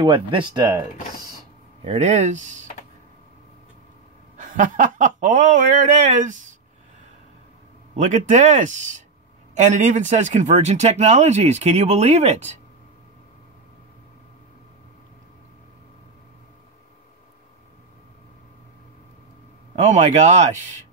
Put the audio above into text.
What this does. Here it is. Oh, here it is. Look at this. And it even says Convergint Technologies. Can you believe it? Oh my gosh.